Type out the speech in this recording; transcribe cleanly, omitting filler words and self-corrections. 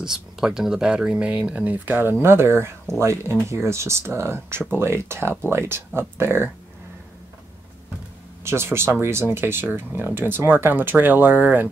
Is plugged into the battery main, and you've got another light in here. It's just a AAA tap light up there, just for some reason, in case you're doing some work on the trailer and